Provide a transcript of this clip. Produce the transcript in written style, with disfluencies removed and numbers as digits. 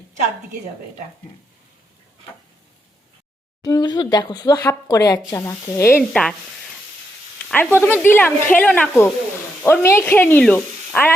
চারদিকে যাবে এটা। তুমি শুধু দেখো, শুধু হাফ করে যাচ্ছে আমাকে। এই তার আমি প্রথমে দিলাম, খেলো না কো, ওর মেয়ে খেয়ে নিল। আর।